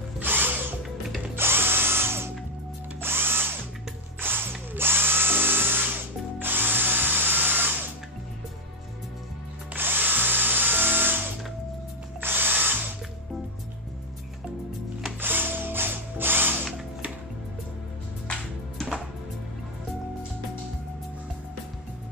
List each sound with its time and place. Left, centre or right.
0.2 s drill: right
4.2 s ratchet: right
4.7 s drill: right
9.8 s drill: right
12.2 s music: right
15.1 s ratchet: right